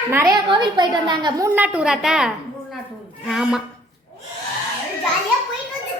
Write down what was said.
நிறைய கோவில் போயிட்டு வந்தாங்க. 3 நாள் டூராத்தா? ஆமாம். ஜாலியா போயிட்டு.